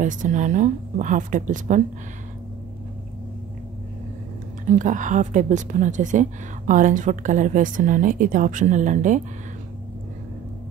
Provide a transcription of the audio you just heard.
వేస్తున్నాను, half table spoon. ఇంకా half table spoon వచ్చేసి orange food colour వేస్తున్నాను. ఇది ఆప్షనల్ అండి.